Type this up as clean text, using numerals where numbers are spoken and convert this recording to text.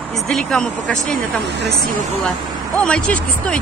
Издалека мы пока шли, она там красиво была. О, мальчишки, стойте!